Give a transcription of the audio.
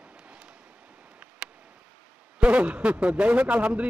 তো যাই হোক, আলহামদুলিল্লাহ।